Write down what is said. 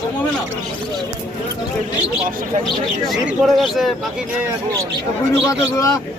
শীত পড়ে গেছে, পাখি নেই এখন। কত জোড়া?